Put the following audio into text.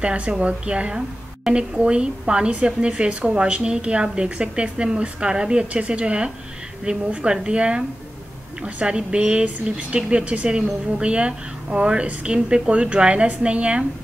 तरह से वर्क किया है। मैंने कोई पानी से अपने फेस को वॉश नहीं किया, आप देख सकते हैं इसने मस्कारा भी अच्छे से जो है रिमूव कर दिया है और सारी बेस लिपस्टिक भी अच्छे से रिमूव हो गई है और स्किन पे कोई ड्राइनेस नहीं है।